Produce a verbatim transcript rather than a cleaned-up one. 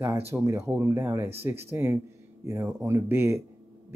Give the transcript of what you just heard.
God told me to hold him down at sixteen, you know, on the bed.